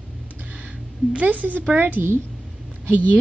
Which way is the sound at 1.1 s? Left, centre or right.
Right.